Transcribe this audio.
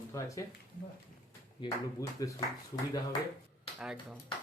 আছে, এগুলো বুঝতে সুবিধা হবে। একদম।